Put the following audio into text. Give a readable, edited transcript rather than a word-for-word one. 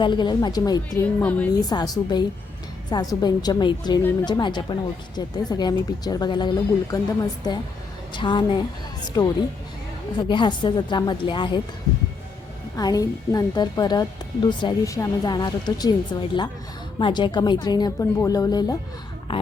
बघायला गेलं. माझी मैत्रीण, मम्मी, सासूबाई, सासूबाईंच्या मैत्रिणी, म्हणजे माझ्या पण ओळखीचे ते सगळे आम्ही पिक्चर बघायला गेलो. गुलकंद मस्त आहे, छान आहे स्टोरी. सगळे हास्य जत्रामधले आहेत. आणि नंतर परत दुसऱ्या दिवशी आम्ही जाणार होतो चिंचवडला. माझ्या एका मैत्रिणीने पण बोलवलेलं.